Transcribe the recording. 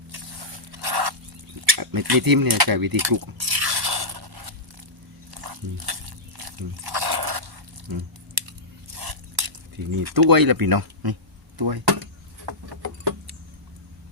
ไม่ทิ่มเนี่ย ใช้วิธีคลุก ทีนี้ถ้วยละพี่น้อง นี่ ถ้วย